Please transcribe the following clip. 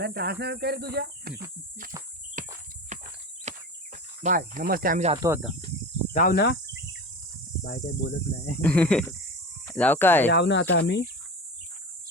त्रास नाही होत काय रे तुझ्या? बाय, नमस्ते, आम्ही जातो आता. जाऊ ना? बाय, काही बोलत नाही. जाऊ काय? जाऊ ना आता आम्ही.